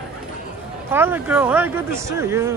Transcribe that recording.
Pilot girl, hey, good to see you.